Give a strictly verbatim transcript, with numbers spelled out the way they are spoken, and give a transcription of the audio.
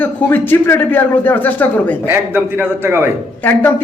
খুবই চিপ রেটে পেয়ারগুলো দেওয়ার চেষ্টা করবেন। একদম তিন হাজার টাকা ভাই। একদম।